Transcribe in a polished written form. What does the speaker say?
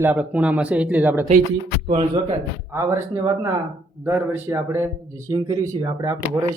એટલે આપણે ખૂણામાં છે એટલે જ આપણે થઈ હતી. પણ જો કે આ વર્ષની વાત ના, દર વર્ષે આપણે જે સિંગ કરી છે આપણે આખું વર્ષ.